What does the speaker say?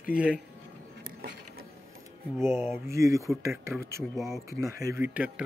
की है। वाह ये देखो ट्रैक्टर बच्चों, वाह कितना हैवी ट्रैक्टर।